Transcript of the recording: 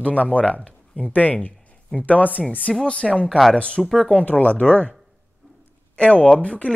Do namorado, entende? Então, assim, se você é um cara super controlador, é óbvio que ele